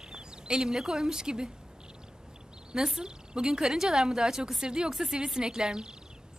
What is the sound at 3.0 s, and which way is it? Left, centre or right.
Speech, centre.